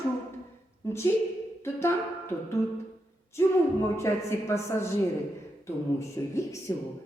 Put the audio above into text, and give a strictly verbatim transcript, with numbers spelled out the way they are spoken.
Маршрут мчить то там, то тут. Чому мовчать ці пасажири? Тому що їх всього.